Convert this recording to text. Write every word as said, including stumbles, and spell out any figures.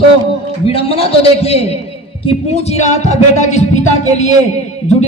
तो विडंबना तो देखिए कि पूछ ही रहा था बेटा जिस पिता के लिए जुड़ी।